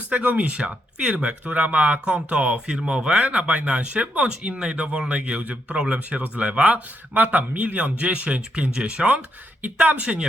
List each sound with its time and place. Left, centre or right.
0.1 s speech: right
2.0 s speech: right
3.2 s speech: right